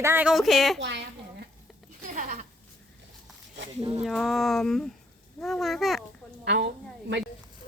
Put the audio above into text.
ได้ก็โอเค ยอม น่ารักอะ เอาไม่